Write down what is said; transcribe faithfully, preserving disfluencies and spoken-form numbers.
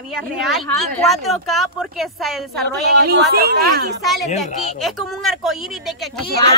Vida real y cuatro K porque se desarrollan en cuatro K y salen de aquí. Es como un arco iris de que aquí.